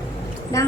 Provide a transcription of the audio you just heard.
ดัง